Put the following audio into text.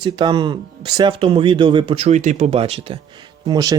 Там все в тому відео ви почуєте і побачите. Тому що.